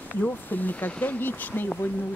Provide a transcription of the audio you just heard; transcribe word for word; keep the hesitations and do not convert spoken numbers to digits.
Иоффе никогда лично его не.